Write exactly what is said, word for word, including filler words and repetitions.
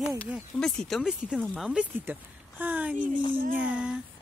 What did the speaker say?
Un besito, un besito, mamá, un besito. Ay, mi niña.